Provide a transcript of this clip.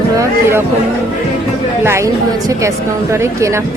কীরকম লাইন হয়েছে ক্যাশ কাউন্টারে কেনা।